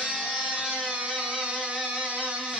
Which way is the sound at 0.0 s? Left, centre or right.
Right.